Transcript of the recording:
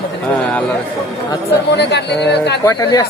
হ্যাঁ, আল্লাহ। আচ্ছা, কয়টা নিয়ে?